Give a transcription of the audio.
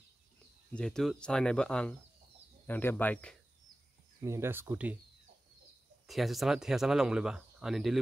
Jehetu salainaibo ang, yang te bike, ni yang te scooty. Thiya se salai lang boleba, ani daily.